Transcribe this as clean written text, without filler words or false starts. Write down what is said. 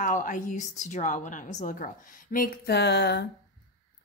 How I used to draw when I was a little girl. Make the